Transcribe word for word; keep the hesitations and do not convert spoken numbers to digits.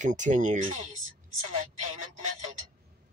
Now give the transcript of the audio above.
Continue. Please select payment method.